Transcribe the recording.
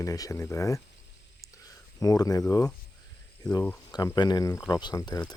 ಇದೆ. ಮೂರನೇದು ಇದು ಕಂಪೇನಿಯನ್ ಕ್ರಾಪ್ಸ್ ಅಂತ ಹೇಳ್ತೇವೆ.